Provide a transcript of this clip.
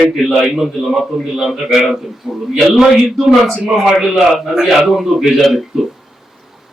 ಇಲ್ಲ, ಇನ್ನೊಂದಿಲ್ಲ, ಮತ್ತೊಂದಿಲ್ಲ ಅಂದ್ರೆ ಬೇಡ ಅಂತ ಬಿಟ್ಬಿಡ್ಬೋದು. ಎಲ್ಲ ಇದ್ದು ನಾನು ಸಿನಿಮಾ ಮಾಡ್ಲಿಲ್ಲ, ನನಗೆ ಅದೊಂದು ಬೇಜಾರಿತ್ತು.